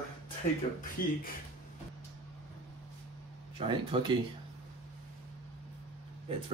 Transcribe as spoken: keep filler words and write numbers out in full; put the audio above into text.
Take a peek. Giant cookie. It's